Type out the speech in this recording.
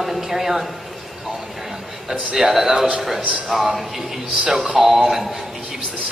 And carry on. Calm and carry on. That was Chris. He's so calm and he keeps the